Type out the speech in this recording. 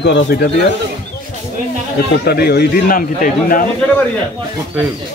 করস এটা দিয়ে? এই কোটটা দিয়ে, এটির নাম কি? এটির নাম?